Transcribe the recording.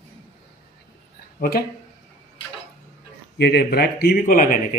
Okay, ये bracket TV को लगाने का।